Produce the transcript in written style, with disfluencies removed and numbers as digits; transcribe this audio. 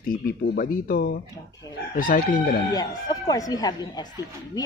STP po ba dito? Okay. Recycling, ganun. Yes, of course, we have yung STP. We